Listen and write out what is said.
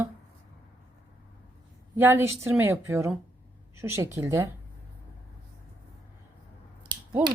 Yerleştirme yapıyorum. Şu şekilde. Burada.